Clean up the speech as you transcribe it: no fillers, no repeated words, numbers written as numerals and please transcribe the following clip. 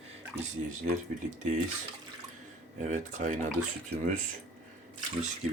İzleyiciler, birlikteyiz. Evet, kaynadı sütümüz. Mis gibi.